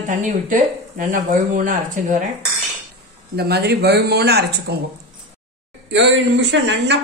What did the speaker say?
தண்ணி விட்டு நல்லா வழுமூன்னு அரைச்சிட்டு வரேன். இந்த மாதிரி வழுமூன்னு அரைச்சிக்கோங்க. 7 நிமிஷம் நல்லா.